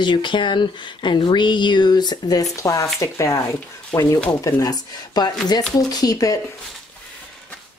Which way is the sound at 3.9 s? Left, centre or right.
Centre.